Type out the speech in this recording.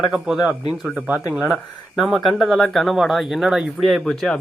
நடக்க போகுது அப்படின்னு சொல்லிட்டு பார்த்தீங்களா, நம்ம கண்டதெல்லாம் கனவாடா, என்னடா இப்படி ஆகி போச்சு.